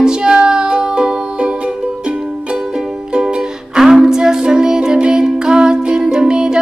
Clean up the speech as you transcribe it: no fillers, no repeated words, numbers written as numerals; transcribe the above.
Show. I'm just a little bit caught in the middle.